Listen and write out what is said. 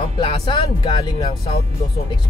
Mamplasan galing ng South Luzon.